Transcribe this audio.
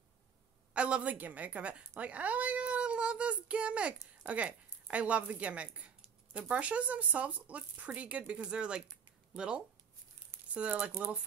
I love the gimmick of it. Like, oh my god, I love this gimmick. Okay, I love the gimmick. The brushes themselves look pretty good because they're like little. So they're like little.